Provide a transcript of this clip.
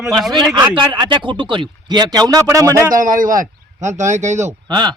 પછી આ તે ખોટું કર્યું. કેવું ના પડે મને. તારે મારી વાત તને કહી દઉં. હા.